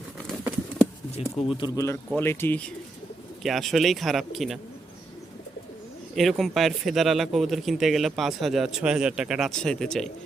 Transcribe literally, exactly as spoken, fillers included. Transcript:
যে কবুতরগুলোর কোয়ালিটি কি আসলেই খারাপ কিনা। এরকম পায়ের ফেদারালা কবুতর কিনতে গেলে পাঁচ হাজার ছয় হাজার টাকা রাজশাহীতে চাই।